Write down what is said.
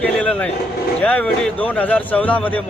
केलेलं नाही. ज्यावेळी 2014मध्ये.